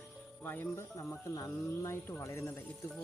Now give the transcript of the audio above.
വയമ്പ് നമുക്ക് നന്നായിട്ട് വളരുന്നത്.